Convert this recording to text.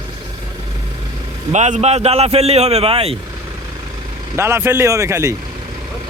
বাস বাস, ডালা ফেললেই হবে ভাই, ডালা ফেললেই হবে খালি।